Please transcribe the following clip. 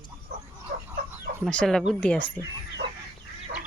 মাশাআল্লাহ, বুদ্ধি আছে।